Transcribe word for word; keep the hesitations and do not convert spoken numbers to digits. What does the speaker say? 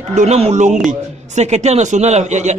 Dona Mulongo, secrétaire national ya, ya.